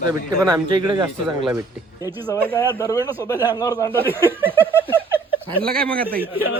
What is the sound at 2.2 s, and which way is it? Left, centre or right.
Speech, centre.